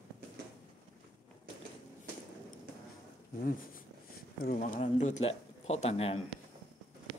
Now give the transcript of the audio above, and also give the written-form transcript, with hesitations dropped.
Ru mak nan dut le pho tang em.